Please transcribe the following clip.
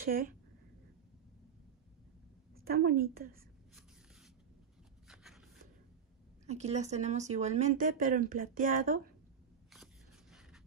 Están bonitas. Aquí las tenemos igualmente, pero en plateado.